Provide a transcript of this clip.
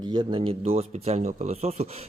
Під'єднані до спеціального пилососу.